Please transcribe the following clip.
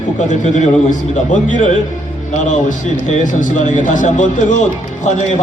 국가대표들이 오르고 있습니다. 먼 길을 날아오신 해외 선수단에게 다시 한번 뜨거운 환영의.